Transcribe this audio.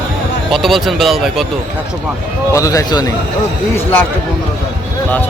কত বলছেন বেলাল ভাই, কত? 105। কত চাইছো উনি? 20, লাস্টে 15। লাস্ট।